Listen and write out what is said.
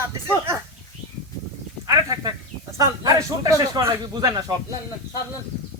আরে থাক থাক। স্যার। আরে শুটটা শেষ করা লাগবে, বুঝেন না সব। Lane lane sir lane.